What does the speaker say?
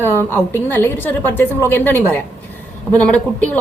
Outing എന്നല്ല, ഈ ഒരു ചെറിയ പർച്ചേസിംഗ് വ്ളോഗ് എന്താണെങ്കിലും പറയാം. അപ്പോൾ നമ്മുടെ കുട്ടി.